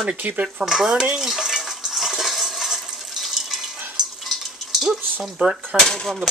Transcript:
To keep it from burning. Oops, some burnt kernels on the